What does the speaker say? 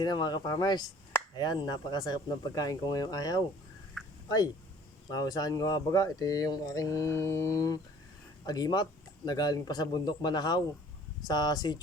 Na mga ka-farmers. Ayan, napakasarap ng pagkain ko ngayong araw. Ay, mahusahan ko nga baga. Ito yung aking agimat na galing pa sa bundok Banahaw sa sitio.